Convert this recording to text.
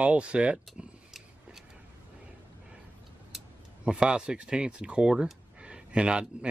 All set. My 5/16 and quarter, and I